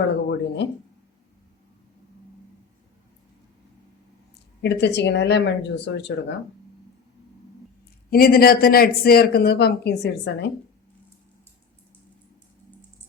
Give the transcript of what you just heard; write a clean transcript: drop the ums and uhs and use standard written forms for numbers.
മുളക് പൊടിനെ എടുത്ത് വെച്ചിരിക്കുന്ന ലെമൺ ജ്യൂസ് ഒഴിച്ചു കൊടുക്കാം. ഇനി ഇതിന്റെ അകത്ത് നട്ട്സ് ചേർക്കുന്നത് പംകിൻ സീഡ്സ് ആണ്.